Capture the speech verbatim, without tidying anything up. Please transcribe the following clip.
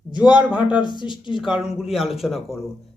জোয়ার ভাটার সৃষ্টির কারণগুলি আলোচনা করো।